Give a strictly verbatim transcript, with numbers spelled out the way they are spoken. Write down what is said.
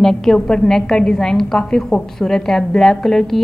नेक के ऊपर नेक का डिज़ाइन काफ़ी खूबसूरत है। ब्लैक कलर की।